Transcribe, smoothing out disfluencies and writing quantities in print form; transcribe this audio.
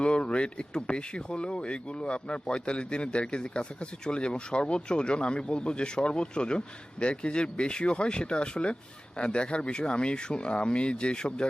Rate একটু বেশি হলেও এগুলো আপনার 45 দিনে 1.5 কেজি কাছাকাছি চলে যায় এবং সর্বোচ্চ ওজন, আমি বলবো যে সর্বোচ্চ ওজন 1.5 কেজির বেশিও হয়, সেটা আসলে দেখার বিষয়। আমি যেসব জায়গায়।